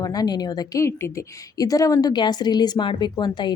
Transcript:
ನೆನೆಯೋದಕ್ಕೆ ಇಟ್ಟಿದ್ದೆ. ಇದರ ಒಂದು ಗ್ಯಾಸ್ ರಿಲೀಸ್ ಮಾಡಬೇಕು ಅಂತ.